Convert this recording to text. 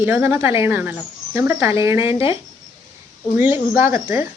Pillow എന്ന് പറഞ്ഞാൽ തലയണാണല്ലോ. നമ്മുടെ തലയണേന്റെ ഉൾഭാഗത്ത്.